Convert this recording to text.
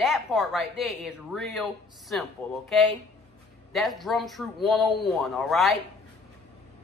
That part right there is real simple, okay? That's Drum Troupe 101, all right?